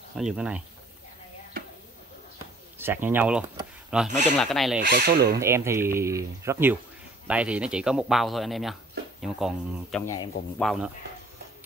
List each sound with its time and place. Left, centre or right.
0.2 s speech: centre
2.3 s a sound: centre
4.4 s speech: centre
4.8 s speech: right
5.4 s speech: centre
10.6 s speech: centre